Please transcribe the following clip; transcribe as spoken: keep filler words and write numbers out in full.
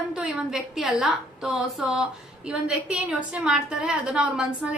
ಅಂತೂ ಈ ಒಂದು ವ್ಯಕ್ತಿ ಅಲ್ಲ. ಸೊ ಈ ಒಂದು ವ್ಯಕ್ತಿ ಏನ್ ಯೋಚನೆ ಮಾಡ್ತಾರೆ, ಅದನ್ನ ಅವ್ರ ಮನ್ಸಿನಲ್ಲಿ.